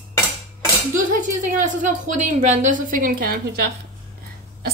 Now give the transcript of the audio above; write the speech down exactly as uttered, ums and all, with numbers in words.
دو تا چیزی که من احساس کنم خود این برند اصلا فکر نمی‌کنم هیچ وقت.